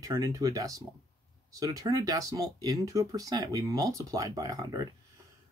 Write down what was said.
Turned into a decimal. So to turn a decimal into a percent, we multiplied by 100.